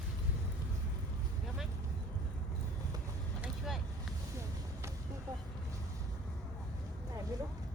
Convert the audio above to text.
เยอะไหม ไม่ช่วย ไหนไม่รู้